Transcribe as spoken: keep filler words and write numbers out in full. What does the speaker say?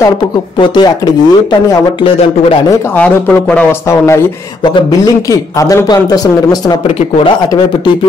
తడపకపోతే అక్కడ ఏ పని అవ్వట్లేదంటూ కూడా అనేక ఆరోపణలు కూడా వస్తా ఉన్నాయి. ఒక బిల్డింగ్ కి అదనపు అంతస్తులు నిర్మిస్తున్నప్పటికీ కూడా అటువైపు టీపీ.